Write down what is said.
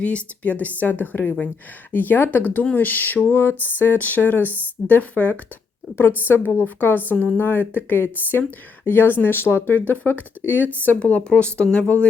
250 гривень. Я так думаю, що це через дефект. Про це було вказано на етикетці. Я знайшла той дефект, і це була просто невелика.